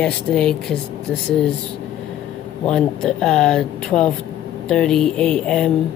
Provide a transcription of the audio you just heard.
Yesterday, because this is 12:30 a.m.